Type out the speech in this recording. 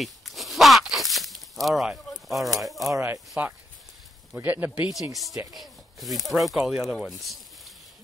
Fuck! Alright, alright, alright, fuck. We're getting a beating stick, because we broke all the other ones.